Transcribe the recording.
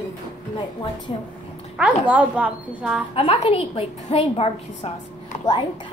You might want to. I love barbecue sauce. I'm not going to eat like plain barbecue sauce. Well, I